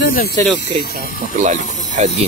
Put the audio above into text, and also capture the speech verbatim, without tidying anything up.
نساليو بكري. تبارك الله عليكم حادقين.